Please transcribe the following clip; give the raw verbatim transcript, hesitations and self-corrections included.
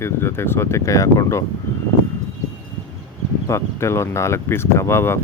ಇದ್ರ ಜೊತೆಗೆ ಸೌತೆಕಾಯಿ ಹಾಕ್ಕೊಂಡು ಪಕ್ಕದಲ್ಲಿ ಒಂದು ನಾಲ್ಕು ಪೀಸ್ ಕಬಾಬ್.